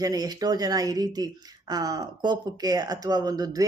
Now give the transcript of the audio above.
ಎಷ್ಟೋ ಜನ ಈ ರೀತಿ ಕೋಪಕ್ಕೆ ಅಥವಾ ಒಂದು.